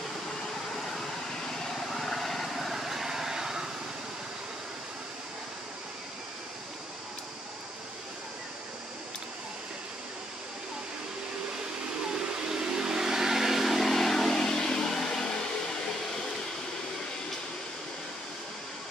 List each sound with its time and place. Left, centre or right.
1.6 s vehicle: centre
12.1 s vehicle: centre
15.0 s a sound: centre